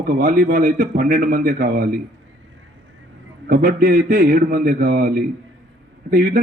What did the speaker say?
ఒక వాలీబాల్ అయితే 12 మందే కావాలి, కబడ్డీ అయితే 7 మందే కావాలి. అంటే ఈ విధంగా.